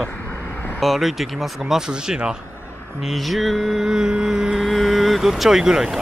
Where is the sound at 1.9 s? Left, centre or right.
Centre.